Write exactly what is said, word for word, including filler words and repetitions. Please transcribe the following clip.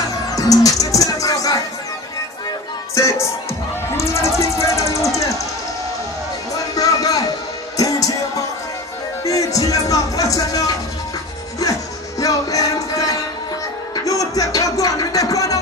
Six. You want to think right now, you take one burger. D J Mac. D J Mac, watch out now. Yeah, yo, M T. You take a gun with the corner.